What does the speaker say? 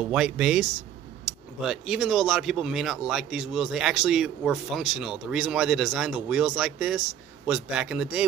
White base. But even though a lot of people may not like these wheels, they actually were functional. The reason why they designed the wheels like this was back in the day.